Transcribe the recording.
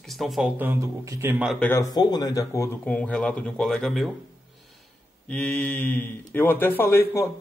Que estão faltando, o que queimaram, pegaram fogo, né? De acordo com o relato de um colega meu. E eu até falei,